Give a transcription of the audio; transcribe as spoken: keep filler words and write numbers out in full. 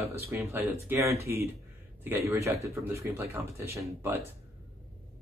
A screenplay that's guaranteed to get you rejected from the screenplay competition, but